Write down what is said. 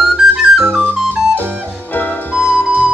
(no speech)